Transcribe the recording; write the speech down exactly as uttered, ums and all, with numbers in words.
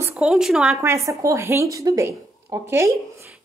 Continuar com essa corrente do bem, ok?